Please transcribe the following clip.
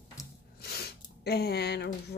And